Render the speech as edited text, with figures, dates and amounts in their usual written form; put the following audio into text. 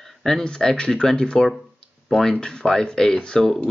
And it's actually 24.58, so